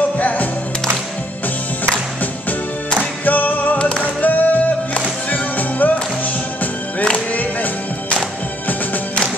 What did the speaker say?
Cat. Because I love you too much, baby.